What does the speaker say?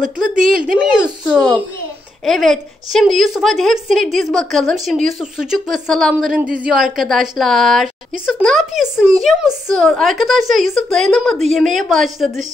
Sağlıklı değil, değil mi Yusuf? Evet. Şimdi Yusuf hadi hepsini diz bakalım. Şimdi Yusuf sucuk ve salamlarını diziyor arkadaşlar. Yusuf ne yapıyorsun? Yiyor musun? Arkadaşlar Yusuf dayanamadı. Yemeye başladı.